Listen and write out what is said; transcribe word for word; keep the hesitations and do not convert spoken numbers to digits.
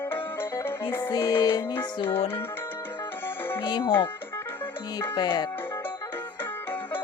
มีสี่มีศูนย์ มีหก มีแปด